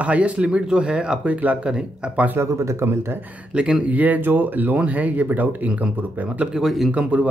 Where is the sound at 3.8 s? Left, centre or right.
Right.